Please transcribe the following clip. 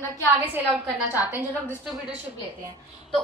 रख के आगे सेल आउट करना चाहते हैं, जो लोग डिस्ट्रीब्यूटरशिप लेते हैं, तो।